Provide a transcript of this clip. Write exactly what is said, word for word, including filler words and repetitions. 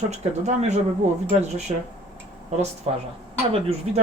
Troszeczkę dodamy, żeby było widać, że się roztwarza. Nawet już widać.